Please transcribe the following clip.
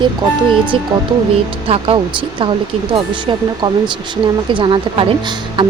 কত এজে কত ওয়েট থাকা উচিত, তাহলে কিন্তু অবশ্যই আপনার কমেন্ট সেকশনে আমাকে জানাতে পারেন। আমি।